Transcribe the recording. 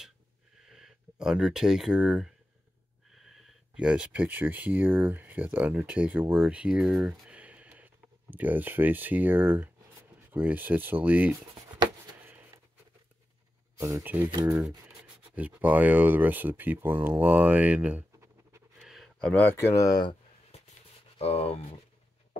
Undertaker. You guys picture here. You got the Undertaker word here. You guys face here. Greatest Hits Elite. Undertaker, his bio, the rest of the people in the line. I'm not gonna